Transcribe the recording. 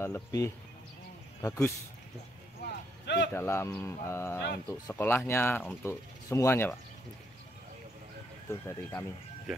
Lebih bagus di dalam untuk sekolahnya, untuk semuanya, Pak. Itu dari kami.